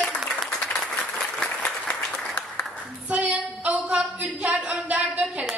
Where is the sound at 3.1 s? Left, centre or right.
Centre.